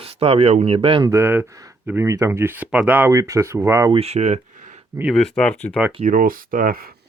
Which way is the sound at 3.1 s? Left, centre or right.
Right.